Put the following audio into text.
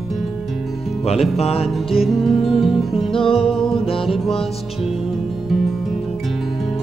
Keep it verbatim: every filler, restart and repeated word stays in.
Well, if I didn't know that it was true.